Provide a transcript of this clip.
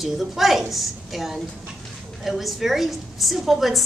Do the plays. And it was very simple but